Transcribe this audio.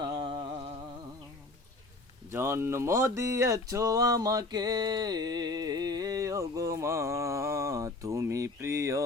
জন্ম দিয়েছ আমাকে ওগো মা, তুমি প্রিয়।